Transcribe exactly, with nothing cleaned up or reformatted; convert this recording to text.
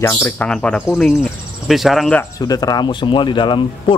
Jangkrik tangan pada kuning. Tapi sekarang enggak, sudah teramu semua di dalam pur.